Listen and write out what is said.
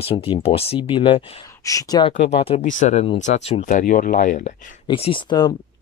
Sunt imposibile și chiar că va trebui să renunțați ulterior la ele. Există